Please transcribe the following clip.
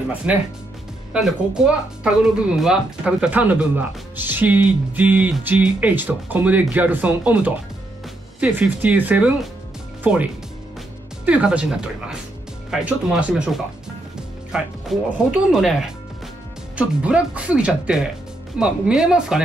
ますね。なんでここはタグの部分は、タグとタンの部分は CDGH と、コムデ・ギャルソン・オムと、で、5740という形になっております。はい、ちょっと回してみましょうか。はい、こうほとんどね、ちょっとブラックすぎちゃって、まあ見えますかね。